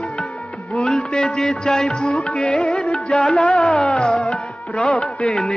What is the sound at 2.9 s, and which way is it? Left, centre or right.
Music, centre.